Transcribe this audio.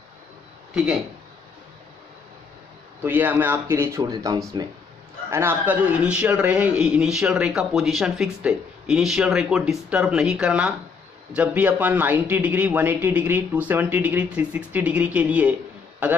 ठीक है, तो ये मैं आपके लिए छोड़ देता हूँ इसमें। एंड आपका जो इनिशियल रे है, इनिशियल रे का पोजीशन फिक्स्ड है, इनिशियल रे को डिस्टर्ब नहीं करना। जब भी अपन 90 degree, 180 degree, 270 degree, 360 degree के लिए अगर।